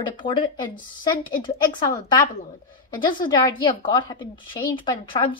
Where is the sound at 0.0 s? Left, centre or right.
Centre.